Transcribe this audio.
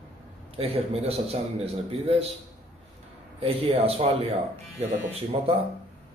Έχει αιχμηρές ατσάλινες ρεπίδες. Έχει ασφάλεια για τα κοψίματα.